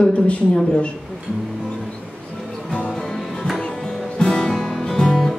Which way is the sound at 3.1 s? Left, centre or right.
Centre.